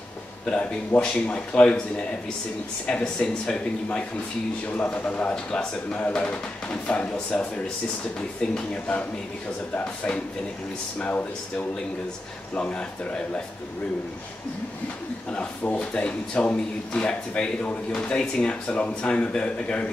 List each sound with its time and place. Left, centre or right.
0.5 s speech: left
2.9 s speech: centre
4.9 s speech: left
5.3 s speech: centre
5.9 s speech: left
15.6 s speech: left
15.9 s speech: centre